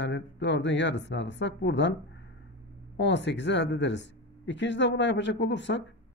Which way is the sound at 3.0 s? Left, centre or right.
Left.